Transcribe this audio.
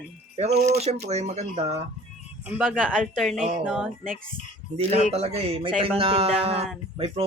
Pero syempre maganda, Kumbaga alternate, Oo. no? Next hindi lahat week talaga eh. May time sa ibang tindahan. na may